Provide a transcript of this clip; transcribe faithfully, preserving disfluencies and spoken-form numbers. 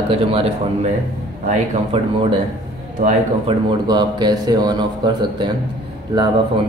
का जो हमारे फ़ोन में आई कंफर्ट मोड है, तो आई कंफर्ट मोड को आप कैसे ऑन ऑफ कर सकते हैं लावा फ़ोन।